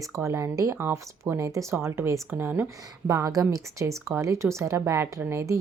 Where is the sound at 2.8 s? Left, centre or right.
Right.